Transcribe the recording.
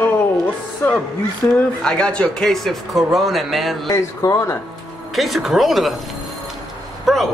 Oh, what's up, Yusuf? I got your case of Corona, man. Case of Corona. Case of Corona? Bro.